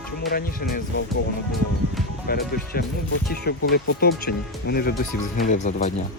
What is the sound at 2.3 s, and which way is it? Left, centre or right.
Speech, left.